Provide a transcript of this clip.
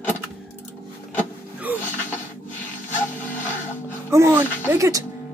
Come on, make it!